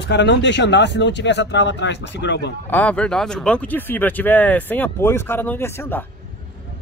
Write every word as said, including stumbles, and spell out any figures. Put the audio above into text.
Os caras não deixam andar se não tiver essa trava atrás pra segurar o banco. Ah, verdade. Se o banco de fibra tiver sem apoio, os caras não deixam andar.